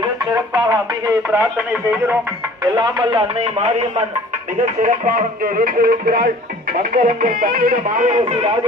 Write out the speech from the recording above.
மிக சிறப்பாக அம்பிகையை பிரார்த்தனை செய்கிறோம். எல்லாம் வல்ல அன்னை மாரியம்மன் மிக சிறப்பாக இங்கே வீற்றிருக்கிறாள். மங்களங்கள் தங்கிட மாவரசி.